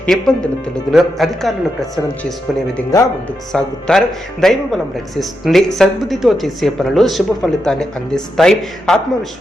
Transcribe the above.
ఇబ్బందులు తొలగును. అధికారులను ప్రసన్నం చేసుకునే విధంగా ముందుకు సాగుతారు. దైవబలం రక్షిస్తుంది. సద్బుద్ధితో చేసే పనులు శుభ ఫలితాన్ని అందిస్తాయి. ఆత్మవిశ్వాసం.